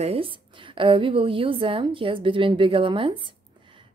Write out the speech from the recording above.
We will use them, yes, between big elements.